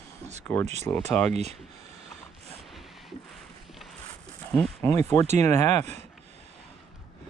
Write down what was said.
This gorgeous little toggy. Only 14 and a half.